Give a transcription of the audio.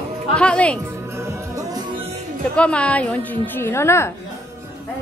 Hot links. Cho con mà dùng chuyện gì nó nè.